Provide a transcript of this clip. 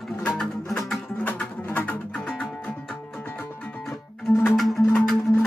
(no speech)